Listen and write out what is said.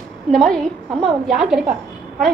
இந்த மாதிரி அம்மா வந்து யார் கிடைப்பா? ஆனால்.